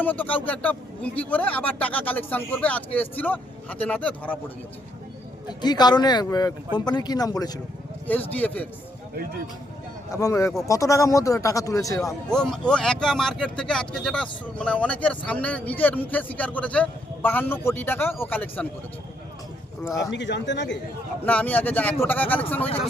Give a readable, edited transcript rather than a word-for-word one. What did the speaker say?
মতো কাউকে একটা বুদ্ধি করে আবার টাকা কালেকশন করবে। আজকে এসেছিল, হাতে নাতে ধরা পড়ে গেছে। কি কারণে, কোম্পানির কি নাম বলেছিল? HDFX। এবং কত টাকা মধ্যে টাকা তুলেছে? ও একা মার্কেট থেকে আজকে যেটা মানে অনেকের সামনে নিজের মুখে স্বীকার করেছে, 52 কোটি টাকা ও কালেকশন করেছে। আপনি কি জানতেন আগে? না, আমি আগে এত টাকা কালেকশন হয়েছে।